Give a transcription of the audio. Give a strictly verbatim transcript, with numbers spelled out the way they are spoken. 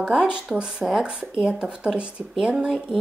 Что секс – это второстепенная и